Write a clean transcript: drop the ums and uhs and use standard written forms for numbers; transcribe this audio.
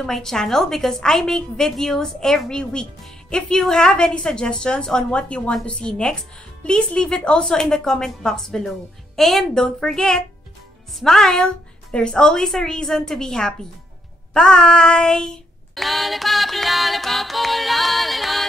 My channel because I make videos every week. If you have any suggestions on what you want to see next, please leave it also in the comment box below. And don't forget, smile! There's always a reason to be happy. Bye! Lollipop, lollipop, oh, lollipop.